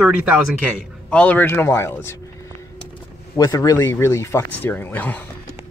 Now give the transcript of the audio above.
30,000 K, all original mileage, with a really, really fucked steering wheel.